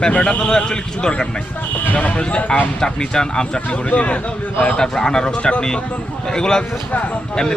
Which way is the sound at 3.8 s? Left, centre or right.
Left.